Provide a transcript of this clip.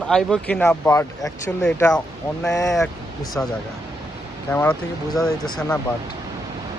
আইব কিনা, but actually এটা অনেক উঁচা জায়গা, ক্যামেরা থেকে বোঝা যাইতেছে না, বাট।